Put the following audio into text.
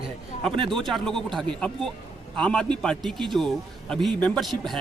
है, अपने दो चार लोगों को उठा के। अब वो आम आदमी पार्टी की जो अभी मेंबरशिप है।